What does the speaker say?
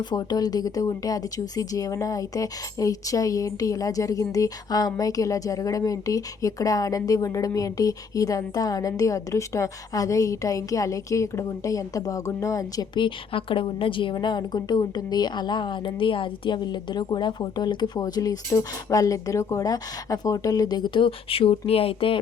ఫోటోలు దిగుతూ ఉంటే అది చూసి జీవన అయితే ఇచ్చా ఏంటి ఇలా జరిగింది, ఆ అమ్మాయికి ఇలా జరగడం ఏంటి, ఇక్కడ ఆనంది ఉండడం ఏంటి, ఇదంతా ఆనంది అదృష్టం, అదే ఈ టైంకి అలేఖ్య ఇక్కడ ఉంటే ఎంత బాగున్నో అని చెప్పి అక్కడ ఉన్న జీవన అనుకుంటూ ఉంటుంది. అలా ఆనంది ఆదిత్య వీళ్ళిద్దరూ కూడా ఫోటోలకి ఫోజులు ఇస్తూ వాళ్ళిద్దరూ కూడా ఆ ఫోటోలు దిగుతూ షూట్ని అయితే.